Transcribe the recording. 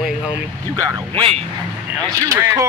Wing, homie. You got a wing. Is you recording?